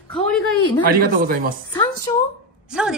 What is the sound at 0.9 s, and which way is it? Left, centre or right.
Speech, right.